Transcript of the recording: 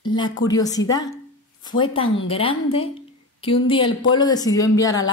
La curiosidad fue tan grande que un día el pueblo decidió enviar al